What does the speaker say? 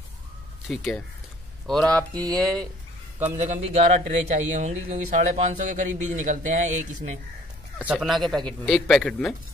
ठीक है। और आपकी ये कम से कम भी 11 ट्रे चाहिए होंगी, क्योंकि 550 के करीब बीज निकलते हैं एक इसमें। अच्छा, सपना के पैकेट में, एक पैकेट में।